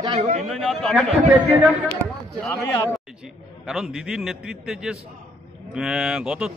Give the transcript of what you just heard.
নির্ণয় নেওয়ার তো আমি নয়। আমি কারণ দিদির নেতৃত্বে যে গত